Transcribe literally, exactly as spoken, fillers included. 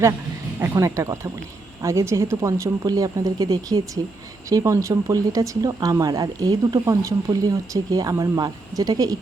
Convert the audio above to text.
এখন একটা কথা বলি, আগে যেহেতু পঞ্চমপল্লী আপনাদেরকে দেখিয়েছি, সেই পঞ্চমপল্লীটা ছিল আমার, আর এই দুটো পঞ্চমপল্লী হচ্ছে গিয়ে আমার মার, যেটাকে।